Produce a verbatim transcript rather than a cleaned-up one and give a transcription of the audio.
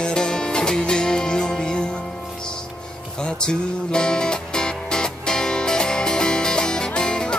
Up, could you hear the audience far too long.